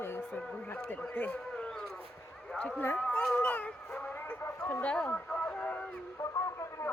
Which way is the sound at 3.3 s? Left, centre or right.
Left.